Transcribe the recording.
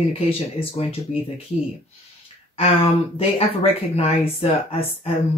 Communication is going to be the key. They have recognized as